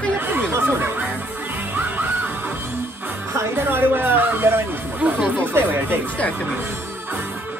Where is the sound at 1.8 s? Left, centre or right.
Right.